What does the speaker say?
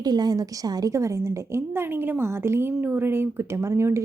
ഇല്ല എന്നൊക്കെ ശാരിക പറയുന്നുണ്ട്. എന്താണെങ്കിലും ആദിലയും നൂറുടെയും കുറ്റം പറഞ്ഞുകൊണ്ടിരിക്കും.